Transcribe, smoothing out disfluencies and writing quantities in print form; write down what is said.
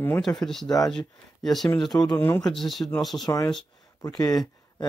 Muita felicidade e, acima de tudo, nunca desistir dos nossos sonhos, porque